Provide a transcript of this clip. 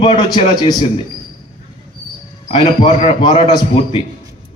వచ్చేలా చేసింది ఆయన పోరాట స్ఫూర్తి.